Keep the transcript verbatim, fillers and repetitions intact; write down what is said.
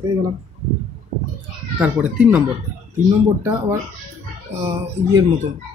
পেয়ে গেলাম। তারপরে তিন নম্বরটা, তিন নম্বরটা আবার ইয়ের মতো।